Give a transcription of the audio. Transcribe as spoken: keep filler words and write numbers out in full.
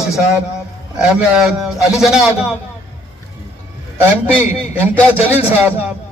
साहब, एम अली जनाब, M P Imtiaz Jaleel साहब।